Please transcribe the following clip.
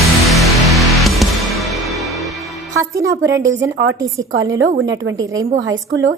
Hastinapuram division RTC కాలనీలో ఉన్నటువంటి rainbow హైస్కూల్లో